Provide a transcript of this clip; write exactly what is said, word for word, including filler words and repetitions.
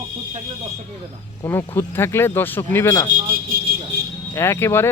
খুদ থাকলে দর্শক নেবে না। কোনো খুঁত থাকলে দর্শক নিবে না। লাল টুকটুকা। একেবারে।